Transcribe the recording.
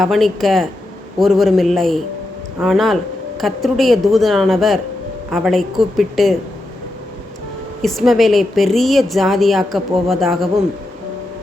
கவனிக்க ஒருவருமில்லை. ஆனால் கர்த்தருடைய தூதனானவர் அவளை கூப்பிட்டு, இஸ்மவேலை பெரிய ஜாதியாக்கப் போவதாகவும்.